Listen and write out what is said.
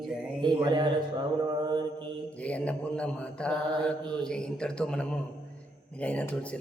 జై మలయాళ స్వాముల వారికి జై అన్నపూర్ణ మాతాకు జై. ఇంతటితో మనము నిరంజన.